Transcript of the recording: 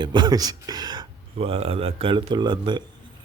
അപ്പോൾ അക്കാലത്തുള്ള അന്ന്.